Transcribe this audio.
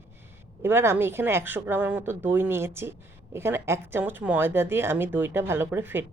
এবার আমি এখানে 100 গ্রামের মতো দই নিয়েছি। এখানে 1 চামচ ময়দা দিয়ে আমি দইটা ভালো করে ফেটিয়ে।